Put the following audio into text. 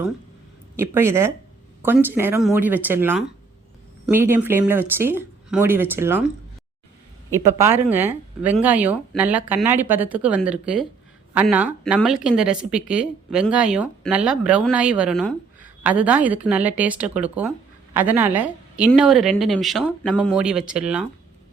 இப்போ இதை கொஞ்ச நேரம் மூடி வச்சிடலாம். மீடியம் ஃப்ளேமில் வச்சு மூடி வச்சிடலாம். இப்போ பாருங்கள், வெங்காயம் நல்லா கண்ணாடி பதத்துக்கு வந்திருக்கு. ஆனால் நம்மளுக்கு இந்த ரெசிபிக்கு வெங்காயம் நல்லா ப்ரௌன் ஆகி வரணும். அதுதான் இதுக்கு நல்ல டேஸ்ட்டை கொடுக்கும். அதனால் இன்னும் ஒரு 2 நிமிஷம் நம்ம மூடி வச்சிடலாம்.